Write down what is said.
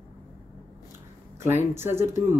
क्लायंटचा जर तुम्ही